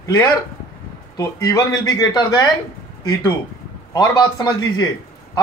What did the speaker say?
Clear? तो E1 will be greater than E2। और बात समझ लीजिए।